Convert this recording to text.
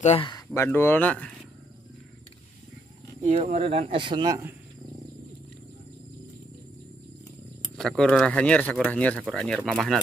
Tah bandulna. Ieu meureunnan esna. Sakur hanyir, sakur hanyir, sakur hanyir mamahna.